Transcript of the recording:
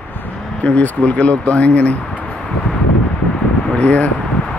क्योंकि स्कूल के लोग तो आएंगे नहीं। बढ़िया।